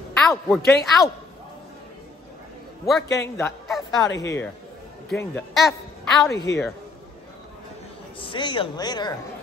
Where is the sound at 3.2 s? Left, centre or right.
Centre.